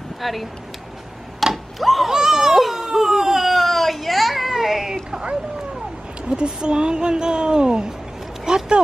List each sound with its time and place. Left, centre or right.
0.2 s speech: centre
1.4 s tick-tock: centre
2.0 s baby cry: centre
3.5 s a sound: centre
6.2 s speech: right
8.5 s a sound: right